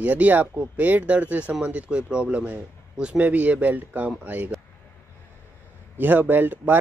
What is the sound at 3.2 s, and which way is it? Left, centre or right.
Speech, right.